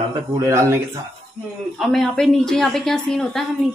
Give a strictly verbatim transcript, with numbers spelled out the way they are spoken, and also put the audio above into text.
कूड़े डालने के साथ। और मैं यहाँ पे नीचे, यहाँ पे क्या सीन होता है, हम।